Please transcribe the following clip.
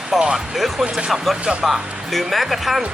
ปอร์ตหรือคุณจะขับรถกระบะ หรือแม้กระทั่ง